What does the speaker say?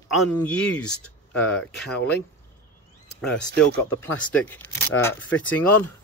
Unused cowling, still got the plastic fitting on.